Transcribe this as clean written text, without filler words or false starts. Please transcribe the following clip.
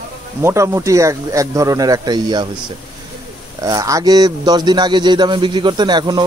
মোটামুটি এক ধরনের একটা ইয়া হয়েছে। আগে 10 দিন আগে যেই দামে বিক্রি করতেন, এখনো।